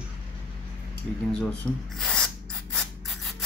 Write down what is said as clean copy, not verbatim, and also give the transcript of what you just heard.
Bilginiz olsun.